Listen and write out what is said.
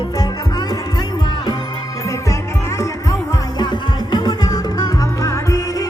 แฟนกับอ้ายดังใจว่าอย่าไปแฟนกับอ้ายอย่าเข้าว่าอยากอายแล้วว่าดามาดี